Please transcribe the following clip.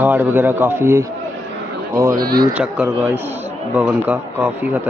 पहाड़ वगैरह काफ़ी है और व्यू चेक करो गाइस भवन का, काफ़ी खतरनाक।